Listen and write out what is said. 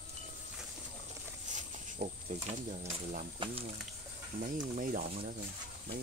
Ồ, từ sớm giờ làm cũng mấy đoạn rồi đó rồi. Mấy.